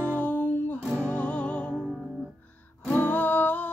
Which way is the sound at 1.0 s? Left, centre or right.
Centre.